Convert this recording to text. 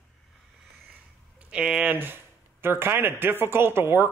And they're kind of difficult to work